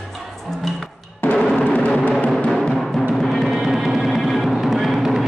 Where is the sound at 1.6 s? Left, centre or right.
Left.